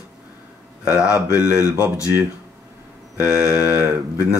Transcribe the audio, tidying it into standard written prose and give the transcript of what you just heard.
ألعاب الببجي. بالنسبة.